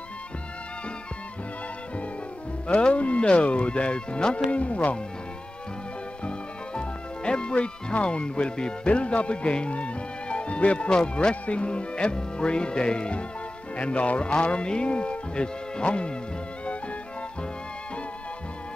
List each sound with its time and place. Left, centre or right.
2.7 s speech: left
6.2 s speech: left